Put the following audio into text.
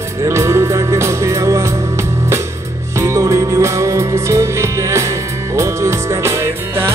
眠るだけの部屋は一人には大きすぎて落ち着かないんだ。